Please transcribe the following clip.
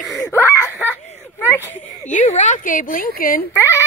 You rock, Abe Lincoln.